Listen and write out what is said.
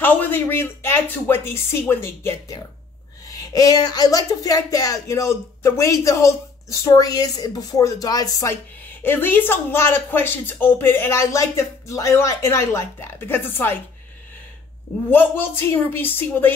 How will they react to what they see when they get there? And I like the fact that, you know, the way the whole story is Before the Dawn, it's like, it leaves a lot of questions open, and I like that because it's like, what will Team RWBY see? Will they